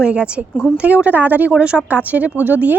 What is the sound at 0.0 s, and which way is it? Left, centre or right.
A child's voice, centre.